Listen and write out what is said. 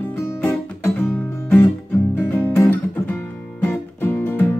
(no speech)